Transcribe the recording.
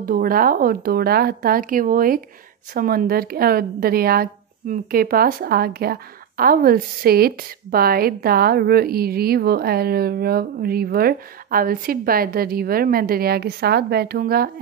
दौड़ा और दौड़ा हत्ता कि वो एक समंदर, दरिया के पास आ गया। I will sit by the river. I will sit by the river. मैं दरिया के साथ बैठूंगा।